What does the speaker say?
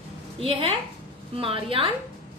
ये है मारियान।